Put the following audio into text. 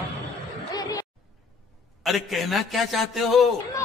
अरे कहना क्या चाहते हो?